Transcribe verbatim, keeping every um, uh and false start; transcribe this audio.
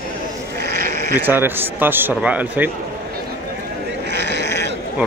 بتاريخ ستة عشر أربعة ألفين.